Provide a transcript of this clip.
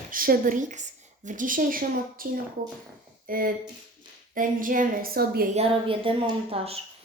Szybrix. W dzisiejszym odcinku będziemy sobie, ja robię demontaż.